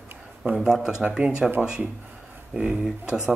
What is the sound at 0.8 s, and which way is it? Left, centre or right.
Speech, centre.